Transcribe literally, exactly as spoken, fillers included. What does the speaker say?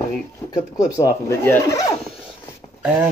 I didn't cut the clips off of it yet. And